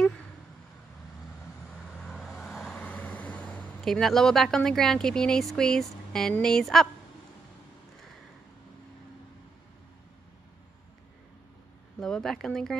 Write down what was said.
Keeping that lower back on the ground, keeping your knees squeezed and knees up. Lower back on the ground.